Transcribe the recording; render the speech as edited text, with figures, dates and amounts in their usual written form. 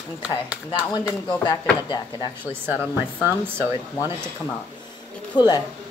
Okay, that one didn't go back in the deck. It actually sat on my thumb, so it wanted to come out. Pule.